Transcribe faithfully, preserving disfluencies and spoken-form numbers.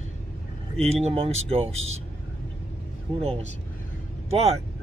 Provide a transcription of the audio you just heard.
Eating amongst ghosts. Who knows? But